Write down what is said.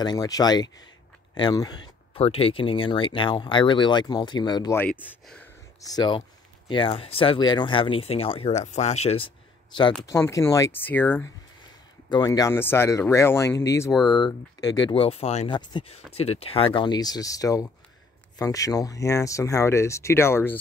Which I am partaking in right now. I really like multi-mode lights. So, yeah, sadly I don't have anything out here that flashes. So I have the Plumbkin lights here going down the side of the railing. These were a Goodwill find. I see the tag on these is still functional. Yeah, somehow it is. $2 a